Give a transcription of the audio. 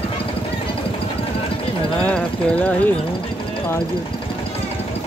मैं अकेला ही हूँ आज।